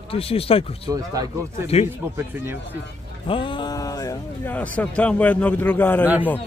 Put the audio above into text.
Ti si iz Stajkovca? To je Stajkovce, mi smo Pečenjevci. A, ja sam tamo jednog drugara imao.